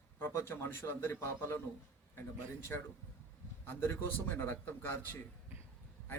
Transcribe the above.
ప్రపంచ మనుషులందరి పాపాలను ఆయన భరించాడు. అందరి కోసం ఆయన రక్తం కార్చి ఆయన.